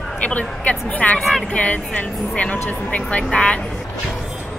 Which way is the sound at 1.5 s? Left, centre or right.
Left.